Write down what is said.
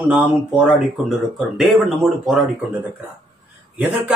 நாமும் போராடி கொண்டிருக்கிறோம். தேவன் நம்மோடு போராடி கொண்டிருக்கிறார். எதற்காக?